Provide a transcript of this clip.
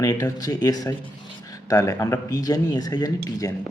এটা হচ্ছে এসআই। তাহলে আমরা পি জানি, এসআই জানি, টি জানি।